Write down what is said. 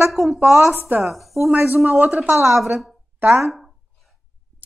É composta por mais uma outra palavra, tá?